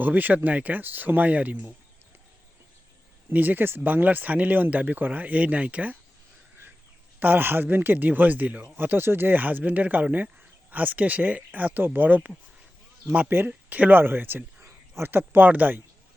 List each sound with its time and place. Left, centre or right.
0.0 s speech: right
3.2 s speech: right
7.2 s speech: right
13.5 s speech: right